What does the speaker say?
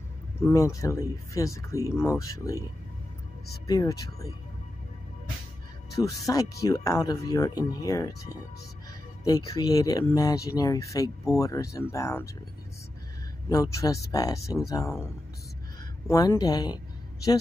Mentally, physically, emotionally, spiritually. To psych you out of your inheritance, they created imaginary fake borders and boundaries, no trespassing zones. One day, just